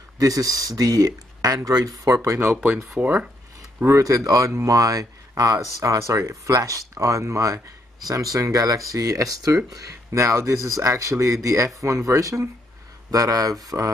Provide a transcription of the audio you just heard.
This is the Android 4.0.4 rooted on my flashed on my Samsung Galaxy S2. Now this is actually the F1 version that I've